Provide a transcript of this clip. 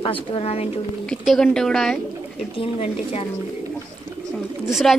पास tournament Udli. कितने घंटे उड़ा है? ये 3 घंटे 4 मिनट। दूसरा।